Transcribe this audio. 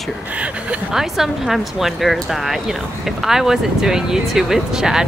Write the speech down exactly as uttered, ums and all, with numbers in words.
I sometimes wonder that, you know, if I wasn't doing YouTube with Chad,